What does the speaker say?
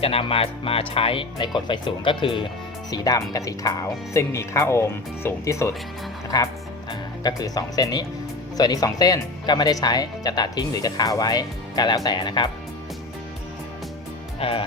จะนำมาใช้ในกดไฟสูงก็คือสีดำกับสีขาว ซึ่งมีค่าโอห์มสูงที่สุดนะครับ ก็คือ 2 เส้นนี้ ส่วนอีก 2 เส้นก็ไม่ได้ใช้จะตัดทิ้งหรือจะคาไว้ก็แล้วแต่นะครับ